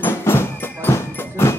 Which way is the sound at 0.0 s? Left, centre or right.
Left.